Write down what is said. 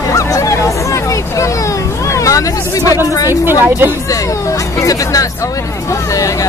Mom, this is gonna be my the same thing I did. Tuesday. Except it's not. Oh, it is Tuesday, I guess.